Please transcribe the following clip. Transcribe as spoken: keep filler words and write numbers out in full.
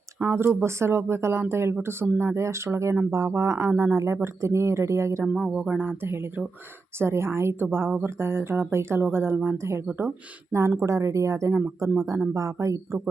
ಆದರೂ ಬಸ್ಸಲ್ಲಿ ಹೋಗ್ಬೇಕಲ್ಲ ಅಂತ ಹೇಳ್ಬಿಟ್ಟು ಸುಮ್ಮನಾದೆ. ಅಷ್ಟರೊಳಗೆ ನಮ್ಮ ಭಾವ, ನಾನು ಅಲ್ಲೇ ಬರ್ತೀನಿ, ರೆಡಿಯಾಗಿರಮ್ಮ ಹೋಗೋಣ ಅಂತ ಹೇಳಿದರು. ಸರಿ ಆಯಿತು, ಭಾವ ಬರ್ತಾ ಇದ್ರಲ್ಲ ಬೈಕಲ್ಲಿ ಹೋಗೋದಲ್ವ ಅಂತ ಹೇಳ್ಬಿಟ್ಟು ನಾನು ಕೂಡ ರೆಡಿ ಆದೆ. ನಮ್ಮ ಅಕ್ಕನ ಮಗ, ನಮ್ಮ ಭಾವ ಇಬ್ಬರು ಕೂಡ.